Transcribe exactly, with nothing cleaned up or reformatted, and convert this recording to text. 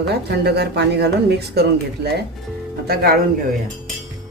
बघा, थंडगार पाणी घालून मिक्स करून घेतलंय. आता गाळून घेऊया.